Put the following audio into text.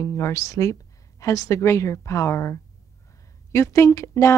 Your sleep has the greater power. You think now.